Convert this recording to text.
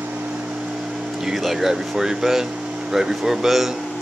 You eat like right before your bed? Right before bed?